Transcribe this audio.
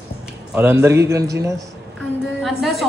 और अंदर की क्रंचीनेस? अंदर।